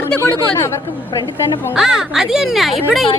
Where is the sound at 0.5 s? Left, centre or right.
Left.